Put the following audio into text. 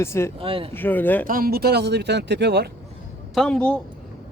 Aynen. Şöyle. Tam bu tarafta da bir tane tepe var. Tam bu.